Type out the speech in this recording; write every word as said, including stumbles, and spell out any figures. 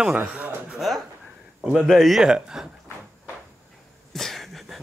Mano. Hã? O Ladaia.